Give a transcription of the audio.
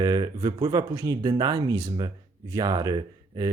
Wypływa później dynamizm wiary.